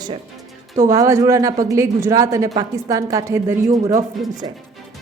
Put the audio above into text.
તો વાવાઝોડાના પગલે ગુજરાત અને પાકિસ્તાન કાંઠે દરિયો રફ બનશે.